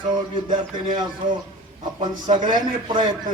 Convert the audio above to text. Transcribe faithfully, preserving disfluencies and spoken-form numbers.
असो, विद्यार्थिनी असो, आपण सगळ्यांनी प्रयत्न.